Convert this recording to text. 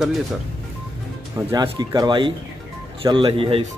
कर लिए सर। हाँ, जांच की कार्रवाई चल रही है इस।